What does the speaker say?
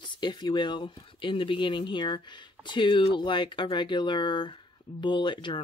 if you will, in the beginning here to like a regular bullet journal.